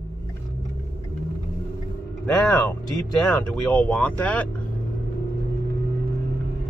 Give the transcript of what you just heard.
Now, deep down, do we all want that?